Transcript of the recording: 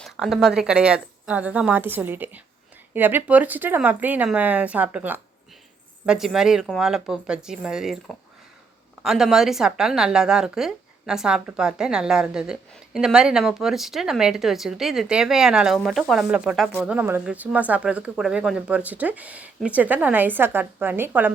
அந்த மாதிரி கிடையாது. அதை தான் மாற்றி சொல்லிட்டேன். இதை அப்படியே பொரிச்சிட்டு நம்ம அப்படியே நம்ம சாப்பிட்டுக்கலாம். பஜ்ஜி மாதிரி இருக்கும், வாழைப்பூ பஜ்ஜி மாதிரி இருக்கும். அந்த மாதிரி சாப்பிட்டாலும் நல்லா தான் இருக்குது. நான் சாப்பிட்டு பார்த்தேன், நல்லா இருந்தது. இந்த மாதிரி நம்ம பொரிச்சிட்டு நம்ம எடுத்து வச்சுக்கிட்டு இது தேவையான அளவு மட்டும் குழம்புல போட்டால் போதும். நம்மளுக்கு சும்மா சாப்பிட்றதுக்கு கூடவே கொஞ்சம் பொரிச்சிட்டு மிச்சத்தை நான் நைஸாக கட் பண்ணி குழம்பு.